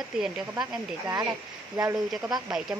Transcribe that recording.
Tiền cho các bác, em để giá là giao lưu cho các bác 700.